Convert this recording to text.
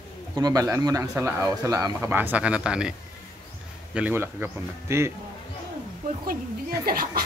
Kung mabalaan mo na ang salaaw, salaa, makabasa ka na tani. Galing wala ka gapamati. Uy, ko hindi na sala.